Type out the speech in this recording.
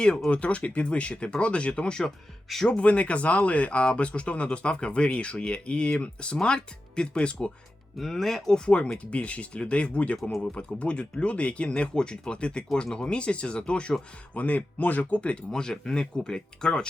І трошки підвищити продажі, тому що, що б ви не казали, а безкоштовна доставка вирішує. І смарт підписку не оформить більшість людей в будь-якому випадку. Будуть люди, які не хочуть платити кожного місяця за те, що вони може куплять, може не куплять. Коротше.